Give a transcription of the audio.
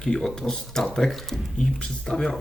Oto statek i przedstawia.